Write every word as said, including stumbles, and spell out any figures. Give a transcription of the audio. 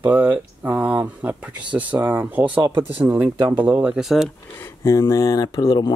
But um, I purchased this um, hole saw. I'll put this in the link down below, like I said. And then I put a little more.